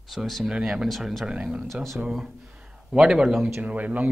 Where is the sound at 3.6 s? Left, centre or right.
Right.